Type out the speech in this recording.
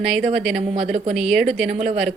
ఐదవ దినము మొదలుకొని 7 దినముల వరకు.